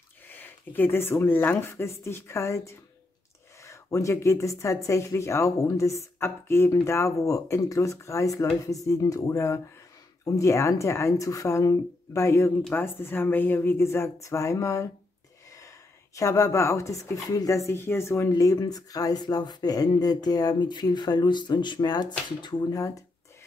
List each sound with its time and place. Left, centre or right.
0.3 s speech: left
16.2 s speech: left
18.3 s speech: left
22.6 s speech: left